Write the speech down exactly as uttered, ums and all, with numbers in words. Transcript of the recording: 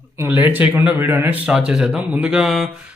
Late చేయకుండా video అనేది start చేసేద్దాం. ముందుగా.